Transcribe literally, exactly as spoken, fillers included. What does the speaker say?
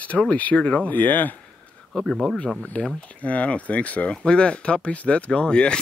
It's totally sheared it off. Yeah. Hope your motors aren't damaged. I don't think so. Look at that top piece of that's gone. Yeah.